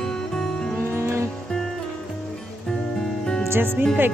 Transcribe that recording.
Jasmine का एक।